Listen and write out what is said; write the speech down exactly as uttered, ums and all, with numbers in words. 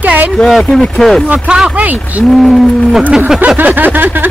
Again? Yeah, give me a kiss. I can't reach. Mm.